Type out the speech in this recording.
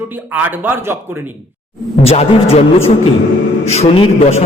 8 বার জপ করে নিন। যাদের জন্মছকে শনির দশা।